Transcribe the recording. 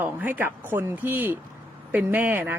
2ให้กับคนที่เป็นแม่นะ